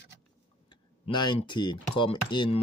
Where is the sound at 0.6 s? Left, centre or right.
Centre.